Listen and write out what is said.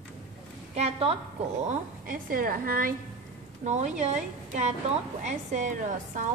Cathode của SCR2 nối với cathode của SCR6.